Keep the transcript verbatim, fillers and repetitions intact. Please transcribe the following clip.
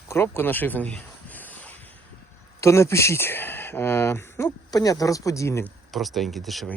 Коробку на шифенгі, то напишіть. Е, ну, понятно, розподільник простенький, дешевенький.